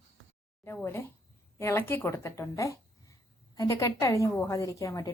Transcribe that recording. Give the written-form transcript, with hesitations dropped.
നല്ലപോലെ ഇളക്കി കൊടുത്തിട്ടുണ്ട്. അതിന്റെ കെട്ടഴിഞ്ഞ് പോകാതിരിക്കാൻ വേണ്ടി.